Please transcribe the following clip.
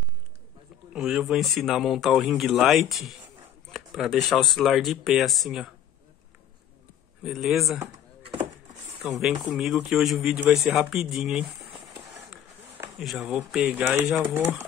Hoje eu vou ensinar a montar o ring light para deixar o celular de pé assim, ó. Beleza? Então vem comigo que hoje o vídeo vai ser rapidinho, hein? Eu já vou pegar e já vou.